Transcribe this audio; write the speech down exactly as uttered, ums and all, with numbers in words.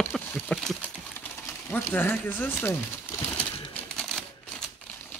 What the heck is this thing?